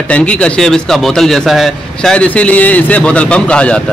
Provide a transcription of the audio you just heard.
टंकी का शेप इसका बोतल जैसा है, शायद इसीलिए इसे बोतल पंप कहा जाता है।